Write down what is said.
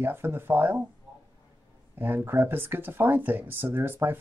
in the file. And grep is good to find things. So there's my